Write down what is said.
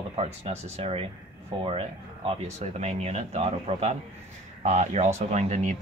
The parts necessary for it, obviously the main unit, the Autopropad. You're also going to need